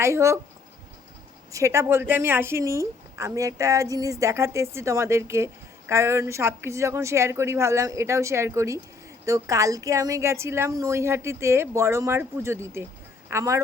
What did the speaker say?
যাই হোক, সেটা বলতে আমি আসিনি, আমি একটা জিনিস দেখাতে এসেছি তোমাদেরকে, কারণ সব কিছু যখন শেয়ার করি ভাবলাম এটাও শেয়ার করি। তো কালকে আমি গেছিলাম নৈহাটিতে বড় মার পুজো দিতে। আমার।